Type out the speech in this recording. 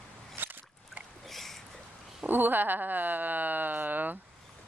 Whoa.